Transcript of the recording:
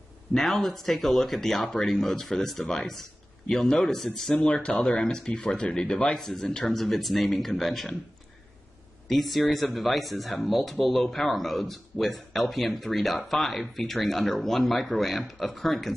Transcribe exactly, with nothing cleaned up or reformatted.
Now let's take a look at the operating modes for this device. You'll notice it's similar to other M S P four thirty devices in terms of its naming convention. These series of devices have multiple low power modes, with L P M three point five featuring under one microamp of current consumption.